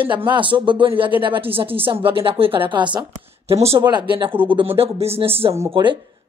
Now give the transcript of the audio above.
Mu maaso Bobi Wine byagenda batiisatiisa, mu bagenda kwekalakaasa, temusobola kugenda ku luguudo, mudde ku bizinesi zammwe mukole.